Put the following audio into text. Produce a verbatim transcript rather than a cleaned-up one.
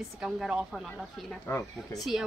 Un garofano alla fine. Ah, ok. Sì, è.